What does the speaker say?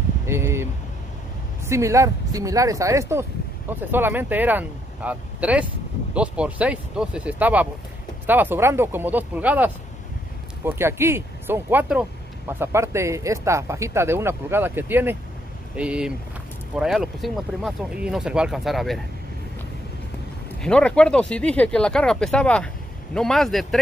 similares a estos. Entonces solamente eran a 3, 2 por 6. Entonces estaba sobrando como 2 pulgadas, porque aquí son 4, más aparte esta fajita de 1 pulgada que tiene. Y por allá lo pusimos, primazo, y no se le va a alcanzar a ver. Y no recuerdo si dije que la carga pesaba no más de